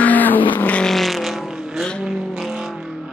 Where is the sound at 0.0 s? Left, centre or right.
Left.